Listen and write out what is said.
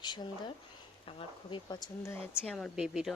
সুন্দর, আমার খুবই পছন্দ হয়েছে, আমার বেবিরও।